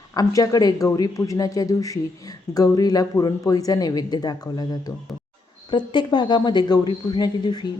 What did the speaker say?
आमच्याकडे गौरीपूजनाच्या दिवशी गौरीला पुरणपोळीचा नैवेद्य दाखवला जातो. प्रत्येक भागामध्ये गौरीपूजनाच्या दिवशी.